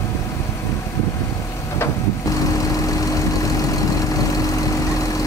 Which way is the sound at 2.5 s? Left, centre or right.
Left.